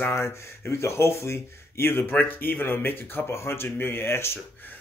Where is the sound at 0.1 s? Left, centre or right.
Left.